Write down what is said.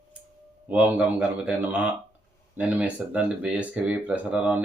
ఓం గం గణపతే నమః. నేను మీ సిద్ధాంతి బిఎస్కేవి ప్రసాదరావుని.